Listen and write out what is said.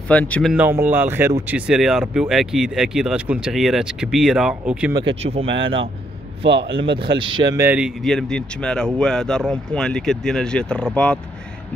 فنتمناو من الله الخير والتيسير يا ربي، وأكيد أكيد غتكون تغييرات كبيرة. وكما كتشوفوا معنا فالمدخل الشمالي ديال مدينة تماره هو هذا ال rond-point اللي كدينا لجهة الرباط.